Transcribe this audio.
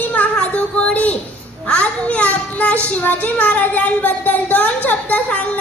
महादू कोळी. आज मी आपणा शिवाजी महाराजांबद्दल दोन शब्द सांगणार.